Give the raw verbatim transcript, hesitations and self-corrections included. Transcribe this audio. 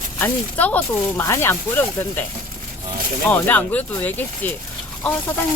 아니, 적어도 많이 안 뿌려도 된대. 아, 어, 내가 안 그래도 얘기했지. 어, 사장님.